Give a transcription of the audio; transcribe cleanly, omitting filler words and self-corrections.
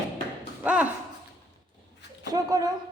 বাহ, থ্রো করো।